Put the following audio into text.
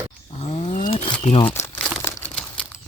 อ๋อ พี่น้อง